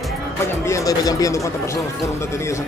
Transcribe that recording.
Vayan viendo cuántas personas fueron detenidas.